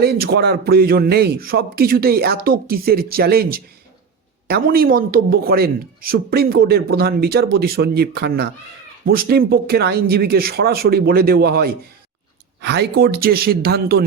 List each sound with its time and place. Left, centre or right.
0.0 s speech: right